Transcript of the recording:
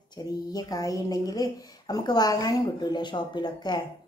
ചെറിയ കായ ഉണ്ടെങ്കിൽ നമുക്ക് വാങ്ങാനും കിട്ടില്ല ഷോപ്പിലൊക്കെ.